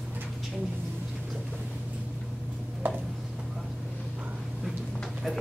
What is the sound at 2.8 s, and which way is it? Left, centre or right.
Tick-tock, right.